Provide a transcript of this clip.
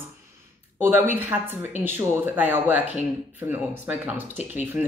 Although we've had to ensure that they are working from the, or smoke alarms particularly, from the